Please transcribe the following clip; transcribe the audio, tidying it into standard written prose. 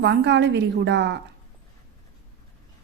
வங்காள விரிகுடா.